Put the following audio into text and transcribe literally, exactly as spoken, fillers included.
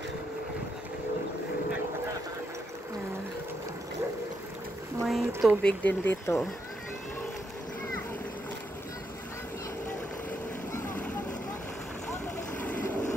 Ah, may tubig din dito.